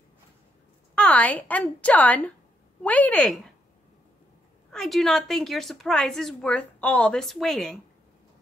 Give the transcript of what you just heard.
I am done waiting. I do not think your surprise is worth all this waiting.